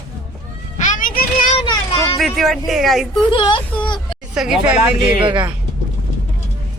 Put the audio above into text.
आम्ही तर जाऊन आलो. खूप भीती वाटते गाईज. सगळी फॅमिली बघा.